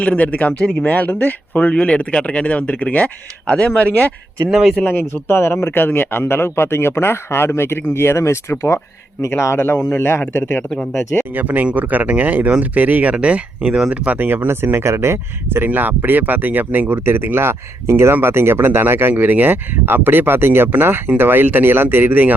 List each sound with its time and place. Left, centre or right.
0.0 s speech: left
5.3 s speech: left
5.7 s speech: left
10.9 s speech: left
11.3 s speech: right
14.4 s speech: right